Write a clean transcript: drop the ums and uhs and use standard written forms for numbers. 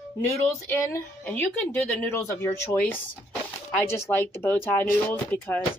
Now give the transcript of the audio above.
Noodles in, and you can do the noodles of your choice. I just like the bow tie noodles because